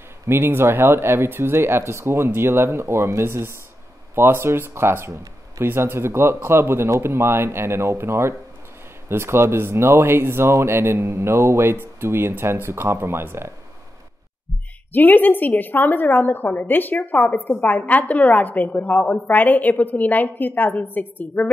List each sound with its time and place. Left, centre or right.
0.3 s speech: right
14.9 s a woman's voice: left